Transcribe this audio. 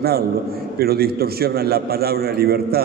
Pero distorsionan la palabra libertad.